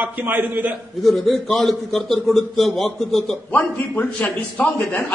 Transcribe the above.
വാക്യമായിരുന്നു ഇത്. இது ரெபெக்காளுக்கு கர்த்தர் கொடுத்த வாக்குத்தத்தம். One people shall be stronger than